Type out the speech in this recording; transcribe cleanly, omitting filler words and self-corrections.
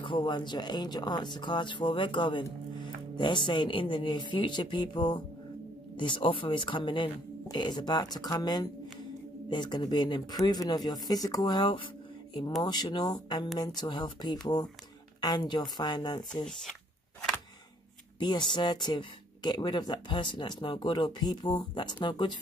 Ones, your angel answer cards for we're going. They're saying in the near future, people, this offer is coming in. It is about to come in. There's going to be an improving of your physical health, emotional and mental health, people, and your finances. Be assertive. Get rid of that person that's no good or people that's no good.